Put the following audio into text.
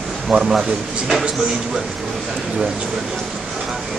Mawar Melati. Di sini gue sebagai Juan. Juan. Juan yang apa?